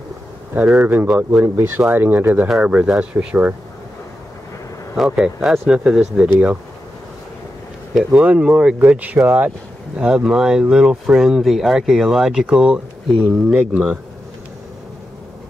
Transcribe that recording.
That Irving boat wouldn't be sliding into the harbor, that's for sure. Okay, that's enough of this video. Get one more good shot of my little friend, the archaeological enigma.